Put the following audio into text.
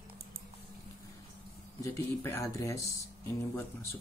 Jadi IP address ini buat masuk.